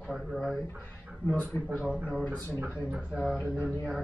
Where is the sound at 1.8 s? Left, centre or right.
Centre.